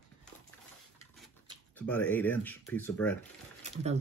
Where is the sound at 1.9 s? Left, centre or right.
Centre.